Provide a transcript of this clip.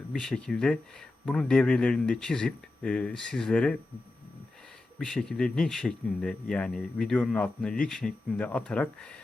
Bir şekilde bunun devrelerini de çizip sizlere bir şekilde link şeklinde, yani videonun altına link şeklinde atarak.